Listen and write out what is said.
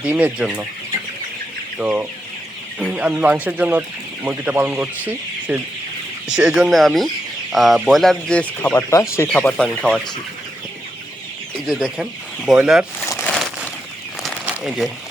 ডিমের জন্য। তো আমি মাংসের জন্য মুরগিটা পালন করছি, সেই জন্য আমি ব্রয়লার যে খাবারটা, সেই খাবারটা আমি খাওয়াচ্ছি। এই যে দেখেন ব্রয়লার, এই যে।